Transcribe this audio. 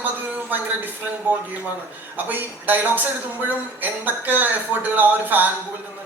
അതൊരു ഭയങ്കര different ball ഗെയിമാണ്. അപ്പൊ ഈ ഡയലോഗ്സ് എഴുതുമ്പോഴും എന്തൊക്കെ എഫേർട്ടുകൾ ആ ഒരു ഫാൻ ബോയിൽ നിന്ന്?